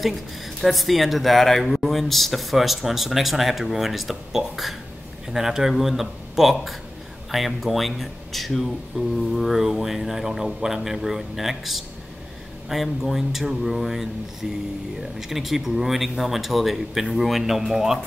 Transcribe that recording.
Think that's the end of that. I ruined the first one, so the next one I have to ruin is the book. And then after I ruin the book, I am going to ruin, I don't know what I'm going to ruin next. I am going to ruin the, I'm just going to keep ruining them until they've been ruined no more.